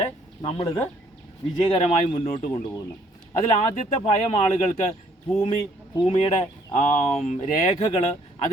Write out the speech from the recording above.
നമ്മളിത് വിജയകരമായി മുന്നോട്ട് കൊണ്ടുപോകുന്നു. അതിലാദ്യത്തെ ഭയം ആളുകൾക്ക് ഭൂമിയുടെ രേഖകൾ.